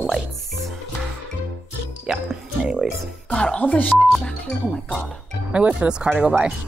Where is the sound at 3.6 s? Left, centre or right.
Left.